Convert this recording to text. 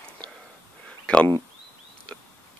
Come.